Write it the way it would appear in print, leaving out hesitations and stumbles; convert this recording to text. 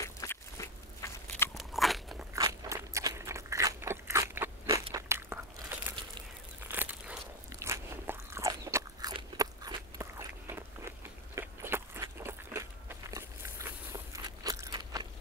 (no speech)